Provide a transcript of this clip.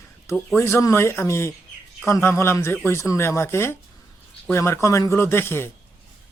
তো ওই জন্যই আমি কনফার্ম হলাম যে ওই জন্যই আমাকে ওই আমার কমেন্টগুলো দেখে।